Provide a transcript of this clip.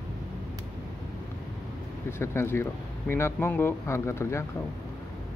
Resetnya zero. Minat monggo, harga terjangkau.